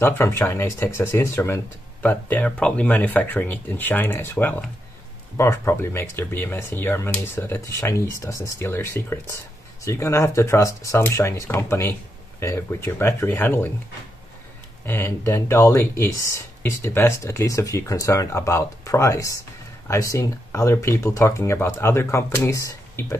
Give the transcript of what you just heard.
Not from China, it's Texas Instrument, but they're probably manufacturing it in China as well. Bosch probably makes their BMS in Germany so that the Chinese doesn't steal their secrets. So you're gonna have to trust some Chinese company with your battery handling. And then Daly is the best, at least if you're concerned about price. I've seen other people talking about other companies, but